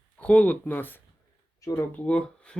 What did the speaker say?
Холод у нас. Вчора було.